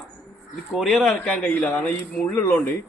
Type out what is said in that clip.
ഇത് കൊറിയർ ഇറക്കാൻ കഴിയില്ല, കാരണം ഈ മുള്ളുള്ളതുകൊണ്ട്.